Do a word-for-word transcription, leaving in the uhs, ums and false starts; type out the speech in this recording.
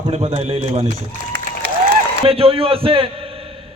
આપણે બધાએ લઈ લેવાની છે. મેં જોયું હશે.